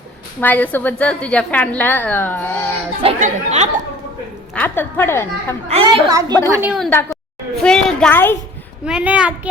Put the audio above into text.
माझ्यासोबत चल, तुझ्या फॅनला आता आता थोड्या वेळाने थांब. तू नेऊन दाखव. फिर गाइस, मैंने आके.